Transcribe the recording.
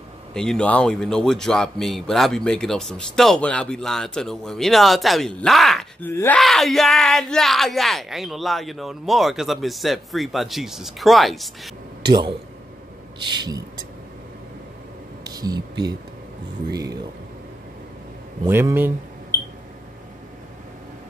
And you know, I don't even know what drop mean, but I be making up some stuff when I be lying to the women. You know, I be lying, lie, lie, lie. I ain't no liar no more because I've been set free by Jesus Christ. Don't cheat. Keep it real. Women.